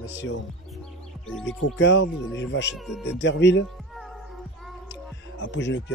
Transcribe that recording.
Les cocardes, les vaches d'Interville. Après, j'ai